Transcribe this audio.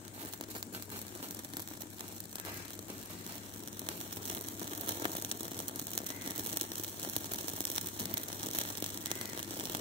(no speech)